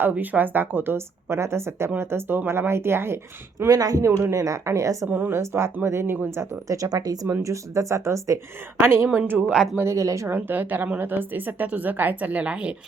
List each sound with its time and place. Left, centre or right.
0.0 s a woman's voice: right
3.7 s speech: right
4.3 s speech: right
5.0 s speech: right
5.4 s a woman's voice: right
6.4 s speech: right
7.4 s a woman's voice: right
9.8 s speech: right
10.2 s speech: right; by 12.7 s centre